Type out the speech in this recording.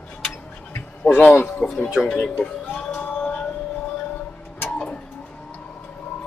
W porządku w tym ciągniku.